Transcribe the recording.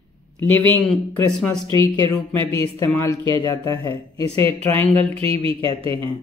Living Christmas tree के रूप में भी इस्तेमाल किया जाता है। इसे ट्रायंगल ट्री भी कहते हैं।